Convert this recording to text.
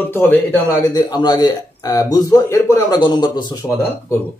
করতে হবে এটা আমরা আগে বুঝবো, এরপরে আমরা গ নম্বর প্রশ্ন সমাধান করব।